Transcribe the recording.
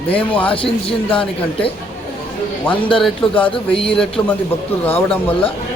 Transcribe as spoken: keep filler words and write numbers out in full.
మేము ఆశించిన దానికంటే వంద రెట్లు కాదు, వెయ్యి రెట్లు మంది భక్తులు రావడం వల్ల.